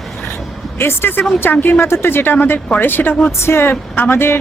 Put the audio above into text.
এস্টেস এবং চাঙ্কিং মেথডটা যেটা আমাদের করে সেটা হচ্ছে আমাদের